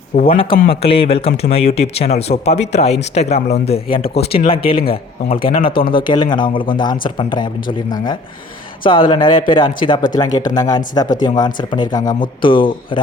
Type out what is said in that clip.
வணக்கம் மக்களே, welcome to my YouTube channel. So Pavithra இன்ஸ்டாகிராமில் வந்து என்கிட்ட கொஸ்டின்லாம் கேளுங்க, உங்களுக்கு என்னென்ன தோணுதோ கேளுங்க, நான் உங்களுக்கு வந்து ஆன்சர் பண்ணுறேன் அப்படின்னு சொல்லியிருந்தாங்க. ஸோ அதில் நிறைய பேர் அன்சிதா பற்றிலாம் கேட்டிருந்தாங்க. அன்சிதா பற்றி அவங்க ஆன்சர் பண்ணியிருக்காங்க. முத்து,